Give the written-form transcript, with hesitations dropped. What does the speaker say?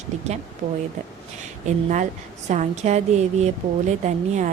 മോഷ്ടിക്കാൻ പോയത്. എന്നാൽ സാംഖ്യാദേവിയെ പോലെ തന്നെയായിരുന്നു.